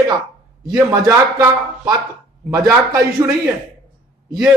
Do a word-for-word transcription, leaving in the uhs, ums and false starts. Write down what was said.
ये मजाक का बात, मजाक का इशू नहीं है ये।